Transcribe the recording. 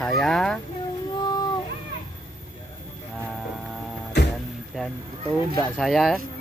Saya. Nah, dan itu mbak saya.